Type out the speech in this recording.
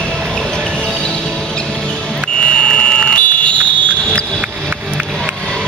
(no speech)